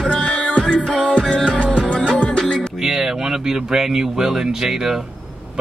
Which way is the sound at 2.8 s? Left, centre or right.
Centre.